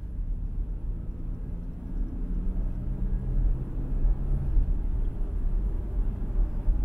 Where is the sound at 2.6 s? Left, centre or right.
Centre.